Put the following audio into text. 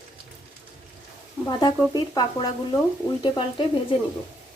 বাঁধাকপির পাকোড়াগুলো উল্টে পাল্টে ভেজে নিব।